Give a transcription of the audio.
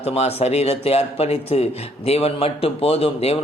ஆத்மா சரீரத்தை அர்ப்பணித்து தேவன் மட்டும் போதும், தேவன்.